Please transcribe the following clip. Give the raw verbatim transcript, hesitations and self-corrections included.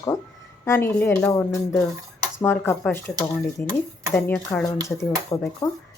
ನಾನು ಇಲ್ಲಿ ಎಲ್ಲ ಒಂದೊಂದು ಸ್ಮಾಲ್ ಕಪ್ ಅಷ್ಟು ತೊಗೊಂಡಿದ್ದೀನಿ. ಧನಿಯಾ ಕಾಳು ಒಂದು ಸತಿ ಹುರ್ಕೋಬೇಕು.